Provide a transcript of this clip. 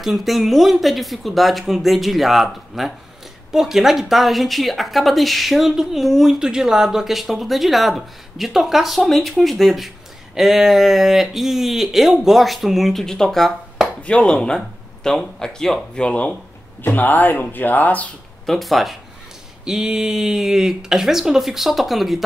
Quem tem muita dificuldade com dedilhado, né? Porque na guitarra a gente acaba deixando muito de lado a questão do dedilhado, de tocar somente com os dedos. E eu gosto muito de tocar violão, né? Então, aqui ó, violão de nylon, de aço, tanto faz. E às vezes quando eu fico só tocando guitarra,